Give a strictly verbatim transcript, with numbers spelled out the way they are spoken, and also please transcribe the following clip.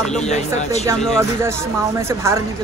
आप लोग देख सकते हैं कि हम लोग अभी जस्ट माओ में से बाहर निकले।